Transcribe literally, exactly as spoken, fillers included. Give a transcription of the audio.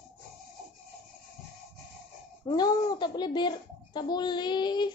No, tak boleh ber, tak boleh.